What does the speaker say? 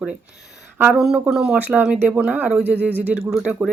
করে। আর অন্য কোনো মশলা আমি দেবো না। আর ওই যে জিরের গুঁড়োটা করে।